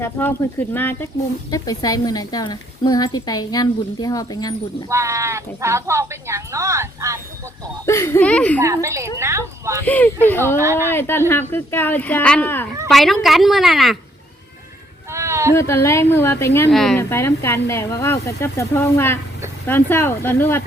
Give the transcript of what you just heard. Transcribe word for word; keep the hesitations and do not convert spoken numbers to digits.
สาวทองเพิ่นขึ้นมาจักบุมจักไปไสมื้อนั้นเจ้านะมื้อเฮาสิไปงานบุญที่เฮาไปงานบุญนะ ว่าสาวทองเป็นหยังเนาะอ่านคือบ่ตอบ ว่าไปเล่นน้ำว่ะ โอ้ยต้อนรับคือเก่าจ้า อันไปน้องกันมื้อนั่นน่ะ เมื่อตอนแรกเมื่อว่าไปงานบุญน่ะไปน้ำกันแบบว่าเว้ากับกับสะทองว่า ตอนเช้าตอนนึกว่า